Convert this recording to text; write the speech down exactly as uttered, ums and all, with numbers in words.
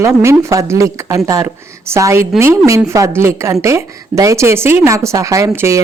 మిన్ ఫద్లిక్ అంటారు. సాయిద్ని మిన్ ఫద్లిక్ అంటే దయచేసి నాకు సహాయం చేయండి.